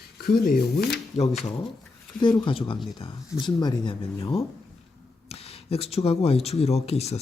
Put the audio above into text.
그 내용을 여기서 그대로 가져갑니다. 무슨 말이냐면요. X축하고 Y축이 이렇게 있었어요.